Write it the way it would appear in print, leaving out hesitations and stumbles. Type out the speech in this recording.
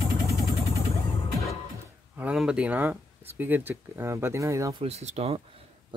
அவ்வளோதான். பார்த்தீங்கன்னா speaker check பார்த்தீங்கன்னா இதுதான் ஃபுல் சிஸ்டம்.